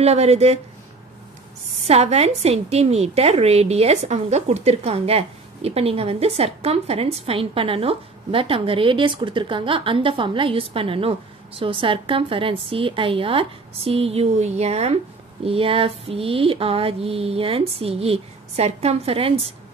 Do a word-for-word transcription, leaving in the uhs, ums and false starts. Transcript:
வருது? Seven centimetre radius அவங்க கொடுத்துருக்காங்க. இப்போ நீங்கள் வந்து சர்க்கம்ஃபரன்ஸ் ஃபைண்ட் பண்ணணும். பட் அவங்க ரேடியஸ் கொடுத்துருக்காங்க, அந்த ஃபார்முலா யூஸ் பண்ணணும். So circumference C I R C U M F E R E N C E, circumference.